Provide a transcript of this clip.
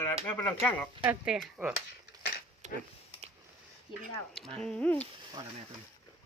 แม่เป็นรังแข้งหรอก เออเตะ เออ กินแล้ว มา พ่อและแม่ตัวนี้